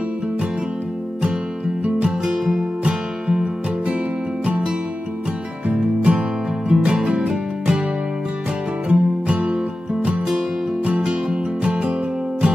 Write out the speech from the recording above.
(no speech)